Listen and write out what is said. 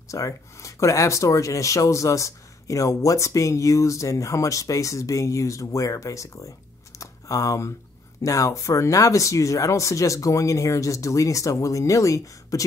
Sorry. Go to AppStorage and it shows us, you know, what's being used and how much space is being used where, basically. Now, for a novice user, I don't suggest going in here and just deleting stuff willy-nilly, but you